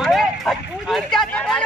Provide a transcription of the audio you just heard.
अरे।